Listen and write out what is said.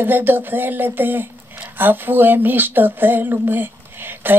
Δεν το θέλετε, αφού εμείς το θέλουμε. Θα